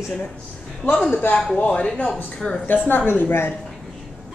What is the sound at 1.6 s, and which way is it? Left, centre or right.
A woman's voice, left.